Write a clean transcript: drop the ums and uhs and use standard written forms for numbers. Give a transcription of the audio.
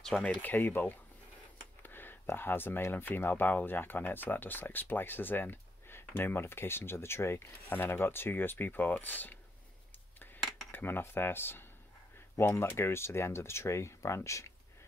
So I made a cable that has a male and female barrel jack on it, so that just like splices in, no modification to the tree. And then I've got two USB ports coming off this, one that goes to the end of the tree branch.